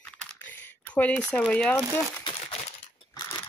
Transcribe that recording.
Poêlée savoyarde.